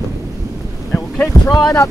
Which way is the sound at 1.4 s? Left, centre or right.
Left.